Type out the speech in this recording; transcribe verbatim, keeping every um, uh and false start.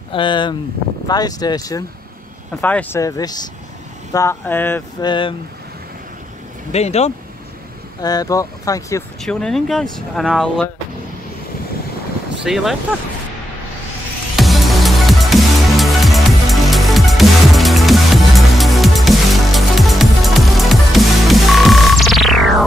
um, fire station and fire service that have um, been done. Uh, but thank you for tuning in, guys, and I'll uh, see you later.